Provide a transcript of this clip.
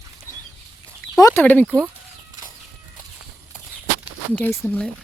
പോത്തെവിടെ Miku? Guys, നമ്മൾ.